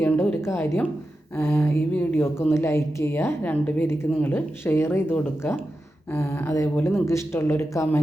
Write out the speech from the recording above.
ചെയ്യേണ്ട ഒരു കാര്യം, ഈ വീഡിയോക്കൊന്ന് ലൈക്ക് ചെയ്യുക, രണ്ട് പേർക്ക് നിങ്ങൾ ഷെയർ ചെയ്ത് കൊടുക്കുക. അതേപോലെ നിങ്ങൾക്ക് ഇഷ്ടമുള്ളൊരു കമൻറ്റ്.